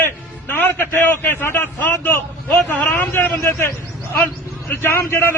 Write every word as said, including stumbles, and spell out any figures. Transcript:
نال اکٹھے ہو کے ساڈا ساتھ دیو۔ اس حرام دے بندے تے ال- الزام جیہڑا۔